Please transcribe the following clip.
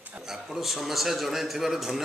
ଆପଣ ସମସ୍ୟା ଜଣାଇଥିବାରୁ ଧନ୍ୟବାଦ।